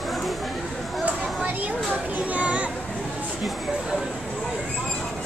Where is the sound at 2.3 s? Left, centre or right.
Right.